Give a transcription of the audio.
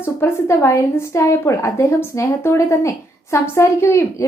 സുപ്രസിദ്ധ വയലിനിസ്റ്റായപ്പോൾ അദ്ദേഹം സ്നേഹത്തോടെ തന്നെ സംസാരിക്കുകയും.